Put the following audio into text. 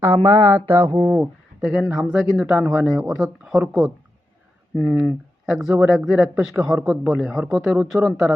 আমাতাহু, দেখেন হামজা কিন্তু টান হয় নাই, অর্থাৎ হরকত, এক জবর এক জের এক পেশকে হরকত বলে, হরকতের উচ্চারণ।